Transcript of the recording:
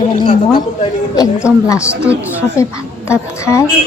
মানে মই একদম লাষ্টত চবে ভাত তাত খাই।